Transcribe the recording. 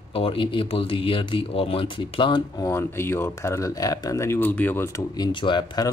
or enable the yearly or monthly plan on your Parallel app, and then you will be able to enjoy